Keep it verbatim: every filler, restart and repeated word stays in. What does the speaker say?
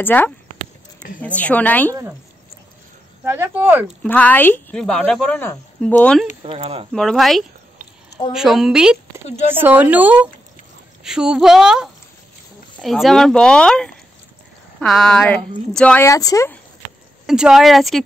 রাজা, সোনাই, ভাই, বোন, বড় ভাই, সম্বিত, সোনু, শুভ, এই যে আমার বর, আর জয় আছে। জয়ের আজকে।